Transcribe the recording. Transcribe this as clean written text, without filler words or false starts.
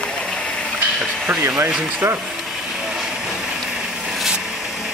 That's pretty amazing stuff.